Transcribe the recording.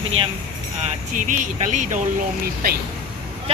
เนียม จีวีอิตาลีโดโลมิติ